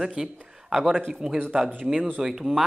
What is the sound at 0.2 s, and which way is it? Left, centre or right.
Speech, centre.